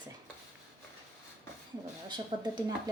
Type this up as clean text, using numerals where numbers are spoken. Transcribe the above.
हे बघा, अशा पद्धतीने आपल्या.